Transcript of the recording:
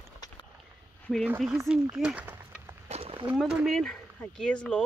Miren, fíjense en qué húmedo, miren, aquí es lodo.